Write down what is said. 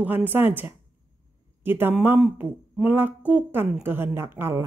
Tuhan saja kita mampu melakukan kehendak Allah.